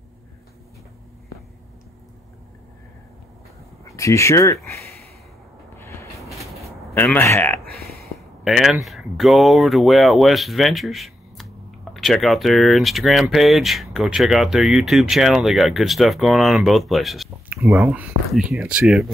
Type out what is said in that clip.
T-shirt and my hat. And go over to Way Out West Adventures. Check out their Instagram page. Go check out their YouTube channel. They got good stuff going on in both places. Well, you can't see it, but